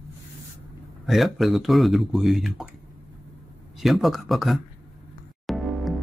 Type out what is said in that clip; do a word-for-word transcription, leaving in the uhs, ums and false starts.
А я подготовлю другую виделку. Всем пока-пока.